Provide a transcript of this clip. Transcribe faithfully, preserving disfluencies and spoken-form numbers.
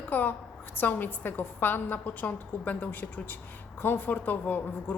Tylko chcą mieć z tego fun na początku, będą się czuć komfortowo w grupie.